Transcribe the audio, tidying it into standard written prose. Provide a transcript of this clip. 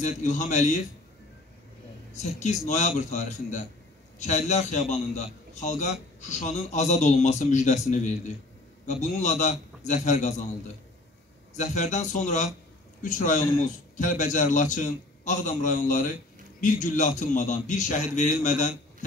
Prezident İlham Əliyev 8 noyabr tarixində Şəhidlər Xiyabanında xalqa Şuşanın azad olunması müjdəsini verdi və bununla da zəfər qazanıldı. Zəfərdən sonra 3 rayonumuz Kəlbəcər, Laçın, Ağdam rayonları bir güllə atılmadan, bir şəhid verilmədən.